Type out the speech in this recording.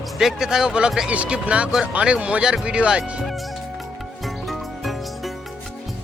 দেখতে থাকো ব্লগটা স্কিপ না করে, অনেক মজার ভিডিও আছে।